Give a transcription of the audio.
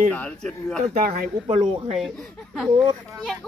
ตาเช็ดเหงื่อ ตั้งแต่ให้อุปโลกให้ โอ้ ยัง